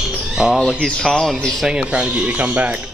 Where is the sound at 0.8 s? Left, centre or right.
Centre.